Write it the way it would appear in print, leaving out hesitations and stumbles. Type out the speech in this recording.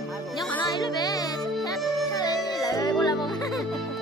Nyob qhov no ib lub peb thiab lawv ua las voos.